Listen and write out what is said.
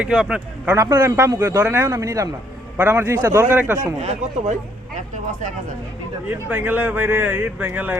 কেউ আপনার, কারণ আপনার আমি পামু ধরেন এখন আমি নিলাম না, বাট আমার জিনিসটা দরকার একটা সময়। কত ভাই? একটা বস্তা 1000। ইট ভেঙ্গেলে বাইরে, ইট ভেঙ্গেলে।